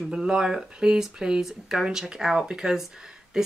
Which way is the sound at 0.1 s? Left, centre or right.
Centre.